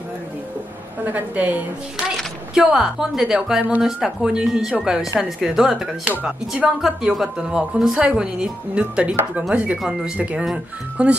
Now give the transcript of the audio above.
こんな感じです。はい、今日はホンデでお買い物した購入品紹介をしたんですけど、どうだったかでしょうか。一番買ってよかったのはこの最後に塗ったリップがマジで感動したけん、この